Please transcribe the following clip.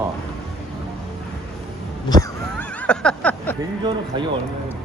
개인적으로 가격 얼마나?